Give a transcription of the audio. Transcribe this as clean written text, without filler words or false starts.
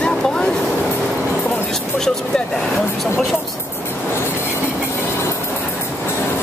That fun? Come on, do some push-ups with that dad. Want to do some push-ups?